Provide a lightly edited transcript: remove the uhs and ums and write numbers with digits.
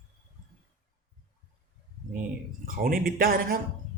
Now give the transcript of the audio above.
นี่เขานี่บิดได้นะครับ